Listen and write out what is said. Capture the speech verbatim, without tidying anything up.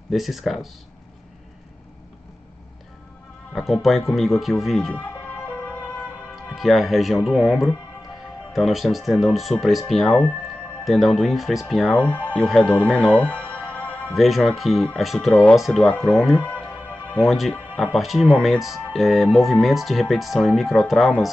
Desses casos. Acompanhe comigo aqui o vídeo. Aqui é a região do ombro. Então nós temos tendão do supraespinhal, tendão do infraespinhal e o redondo menor. Vejam aqui a estrutura óssea do acrômio, onde a partir de momentos, é, movimentos de repetição e microtraumas,